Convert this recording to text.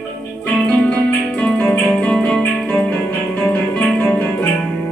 (no speech)